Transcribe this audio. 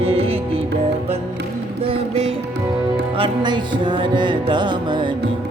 ஏகிட வந்தவே Annai Saradamani.